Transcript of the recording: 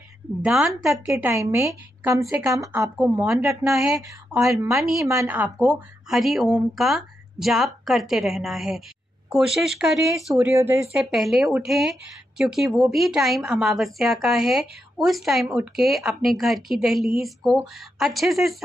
दान तक के टाइम में कम से कम आपको मौन रखना है और मन ही मन आपको हरि ओम का जाप करते रहना है। कोशिश करें सूर्योदय से पहले उठें, क्योंकि वो भी टाइम अमावस्या का है। उस टाइम उठ के अपने घर की दहलीज को अच्छे से।